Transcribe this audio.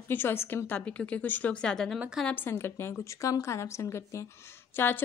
अपनी चॉइस के मुताबिक, क्योंकि कुछ लोग ज़्यादा नमक खाना पसंद करते हैं, कुछ कम खाना पसंद करते हैं। 4।